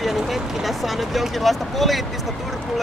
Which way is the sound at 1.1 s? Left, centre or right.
Centre.